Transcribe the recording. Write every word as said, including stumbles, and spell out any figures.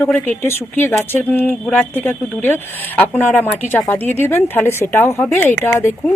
করে কেটে শুকিয়ে গাছের গোড়ার থেকে একটু দূরে আপনারা মাটি চাপা দিয়ে দিবেন, তাহলে সেটাও হবে। এটা দেখুন।